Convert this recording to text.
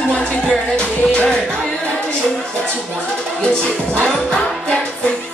Want your girl to be. Hey. What you want, your chick like I'm that freak.